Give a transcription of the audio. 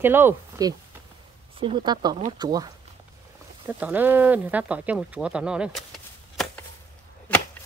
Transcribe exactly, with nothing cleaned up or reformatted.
Hello chị sư phụ ta tỏ một chúa ta tỏ nó người ta tỏ cho một chúa tỏ nó nữa.